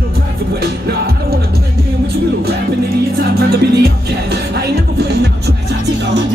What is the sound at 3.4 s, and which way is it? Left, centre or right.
Music, right.